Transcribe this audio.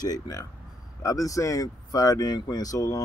Shape now. I've been saying fire Dan Quinn so long.